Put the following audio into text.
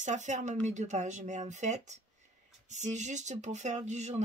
Ça ferme mes deux pages, mais en fait, c'est juste pour faire du journal.